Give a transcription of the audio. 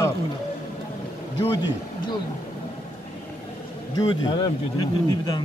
Cûdî. Cûdî.